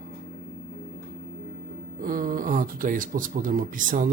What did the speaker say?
A tutaj jest pod spodem opisane.